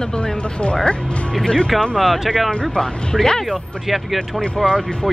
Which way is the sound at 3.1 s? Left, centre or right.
Centre.